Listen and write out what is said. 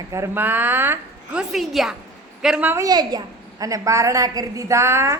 ઘરમાં ઘૂસી ગયા, ઘરમાં વયા ગયા અને બારણા કરી દીધા.